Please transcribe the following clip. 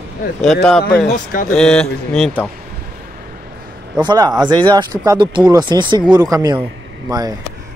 É, tá enroscado coisa, né? Então. Eu falei, ah, às vezes eu acho que por causa do pulo assim segura o caminhão. Mas.